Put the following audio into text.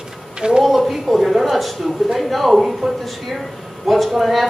And all the people here, they're not stupid. They know you put this here, what's going to happen.